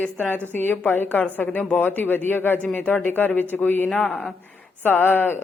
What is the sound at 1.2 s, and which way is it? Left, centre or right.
Speech, left.